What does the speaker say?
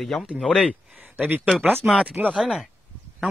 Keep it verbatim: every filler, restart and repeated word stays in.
Giống thì nhổ đi. Tại vì từ plasma thì chúng ta thấy này.